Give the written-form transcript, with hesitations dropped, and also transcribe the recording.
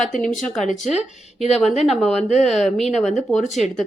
10 நிமிஷம் கழித்து இதை வந்து நம்ம வந்து மீனை வந்து பொரித்து எடுத்து.